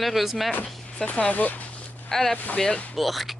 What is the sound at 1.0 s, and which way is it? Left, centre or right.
Speech, left.